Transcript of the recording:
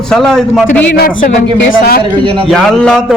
ಸಲ ಇದು ಮಾಡ್ತಾರೆ. 307 ಕೇಸ್ ಹಾಕಿ. ಎಲ್ಲ.